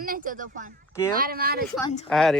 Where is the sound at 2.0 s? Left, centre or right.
Centre.